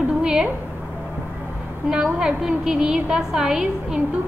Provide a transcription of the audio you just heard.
Do here. Now we have to increase the size into